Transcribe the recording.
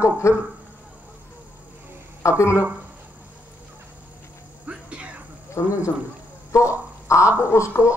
को फिर अफीम लो, समझे समझे? तो आप उसको।